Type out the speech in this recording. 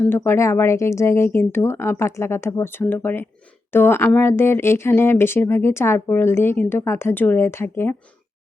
করে, আবার এক এক জায়গায় কিন্তু পাতলা কাঁথা পছন্দ করে। তো আমাদের এখানে বেশিরভাগই চার পোড়ল দিয়ে কিন্তু কাঁথা জুড়ে থাকে।